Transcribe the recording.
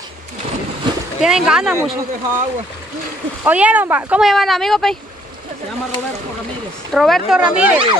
Tienen ganas mucho. ¿Oyeron, va? ¿Cómo se llama el amigo, Pey? Se llama Roberto Ramírez. Roberto Ramírez.